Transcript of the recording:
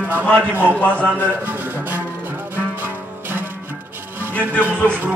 A m'a di mɔgɔ gansan dɛ. N ye n denmuso furu.